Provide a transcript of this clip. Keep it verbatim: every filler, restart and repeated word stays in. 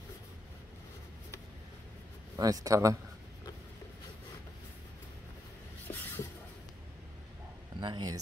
Nice colour. And that is.